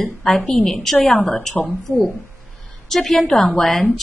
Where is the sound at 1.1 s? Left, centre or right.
Left.